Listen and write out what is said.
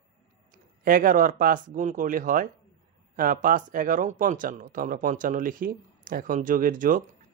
11 আর 5 গুণ করলে হয় 5 11 55, তো আমরা 55 লিখি। এখন যোগের যোগ।